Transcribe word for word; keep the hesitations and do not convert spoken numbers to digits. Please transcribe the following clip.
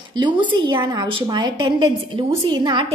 Loose ചെയ്യാൻ ആവശ്യമായ tendency, loose ചെയ്യുന്ന ആ.